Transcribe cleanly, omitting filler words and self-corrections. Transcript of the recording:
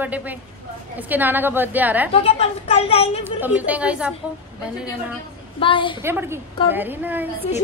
Birthday पे, इसके नाना का बर्थडे आ रहा है। तो क्या कल जाएंगे फिर? तो मिलते हैं गाइस आपको, बने रहना। बाय। छुट्टियां पड़ गई, वेरी नाइस।